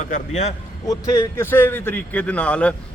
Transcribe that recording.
کردیاں، اوتھے کسے وی طریقے دے نال۔